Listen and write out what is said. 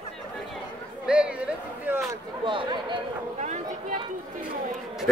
Mettiti avanti qua. Davanti qui a tutti noi.